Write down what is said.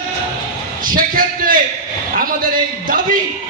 সেক্ষেত্রে আমাদের এই দাবি।